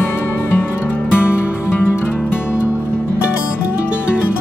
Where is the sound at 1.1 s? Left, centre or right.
Left.